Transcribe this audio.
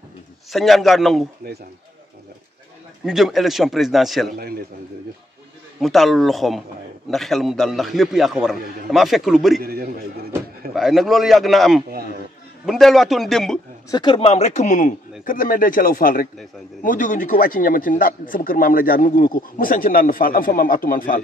Sa ñaan ngaa nangu. Ñu jëm élection présidentielle. Mu tàll loxoom ndax xel mu dal, ndax lépp yaa ko waral. Damaa fekk lu bëri. Waaye nag loolu yàgg naa am. Bu ñu delluwaatoon démb, sa kër maam rek mënul. Kër demee dee calaw Fall rek. Moo jóge ñu ko wàcc ñamati ndaat sama kër maam la jaar, nu gunge ko mu sanc Ndande Fall, am fa maam Atuman Fall.